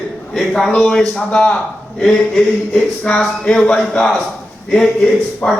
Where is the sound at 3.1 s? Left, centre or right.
Centre.